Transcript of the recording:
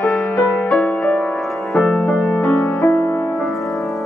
(no speech)